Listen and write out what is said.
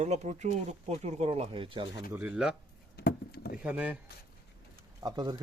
করলা প্রচুর প্রচুর করলা হয়েছে আলহামদুলিল্লাহ। এখানে আপনাদেরকে।